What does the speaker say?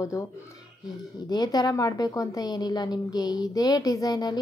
ಇದೇ ಥರ ಮಾಡಬೇಕು ಅಂತ ಏನಿಲ್ಲ, ನಿಮಗೆ ಇದೇ ಡಿಸೈನಲ್ಲಿ.